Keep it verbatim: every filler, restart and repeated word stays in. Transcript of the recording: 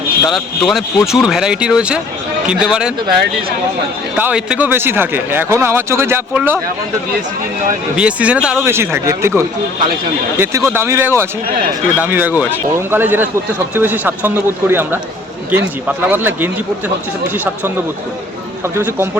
দাদার দোকানে প্রচুর ভ্যারাইটি রয়েছে, কিনতে পারেন। ভ্যারাইটিস কম আছে। তাও এর থেকেও বেশি থাকে। এখনও আমার চোখে যা পড়লো। এখন তো বিয়ে সিজন নয়। বিয়ের সিজনে তো আরও বেশি থাকে, এর থেকেও। প্রচুর কালেকশন থাকে। এর থেকেও দামি ব্যাগও আছে, এর থেকে দামি ব্যাগও আছে। গরমকালে যেটা পরতে সবচেয়ে বেশি স্বাচ্ছন্দ্য বোধ করি আমরা, গেঞ্জি, পাতলা পাতলা গেঞ্জি পরতে সবচেয়ে বেশি স্বাচ্ছন্দ্য বোধ করি, সবচেয়ে বেশি কমফোর্ট।